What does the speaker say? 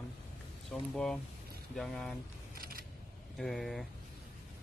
Sombong, jangan.